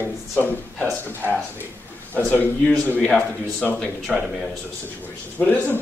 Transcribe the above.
Some pest capacity. And so usually we have to do something to try to manage those situations. But it is